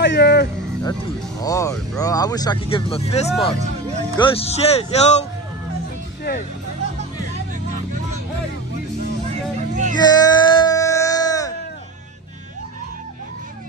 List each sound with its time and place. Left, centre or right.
0.0 s speech: left
1.4 s a man's voice: centre
9.3 s vehicle: right
9.9 s music: centre